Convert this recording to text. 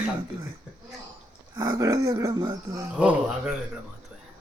महत्व आहे, आगळं वेगळं महत्व आहे. हो, आगळं वेगळं महत्व आहे.